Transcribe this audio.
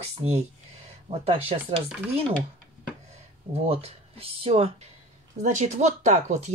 С ней. Вот так сейчас раздвину. Вот, все. Значит, вот так вот.